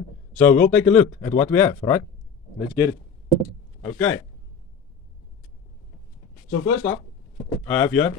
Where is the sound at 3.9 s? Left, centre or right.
Centre.